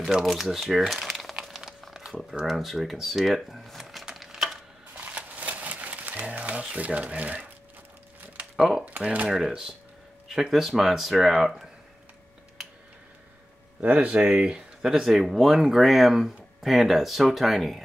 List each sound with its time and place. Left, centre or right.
0.2 s speech: centre
1.8 s crumpling: centre
2.4 s speech: centre
4.0 s a sound: centre
5.0 s a sound: right
8.5 s speech: centre
8.8 s speech: right
10.2 s speech: centre
13.7 s speech: right; by 17.8 s centre